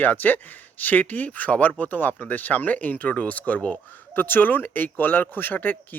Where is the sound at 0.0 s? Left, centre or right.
Left.